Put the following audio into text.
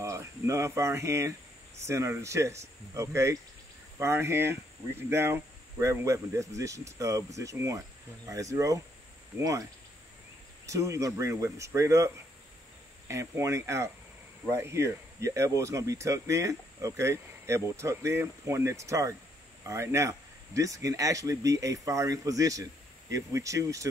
Non-firing hand, center of the chest, okay? Firing hand, reaching down, grabbing weapon. That's position one. All right, 0, 1, 2. You're gonna bring the weapon straight up and pointing out right here. Your elbow is gonna be tucked in, okay? Elbow tucked in, pointing at the target. All right, now, this can actually be a firing position if we choose to.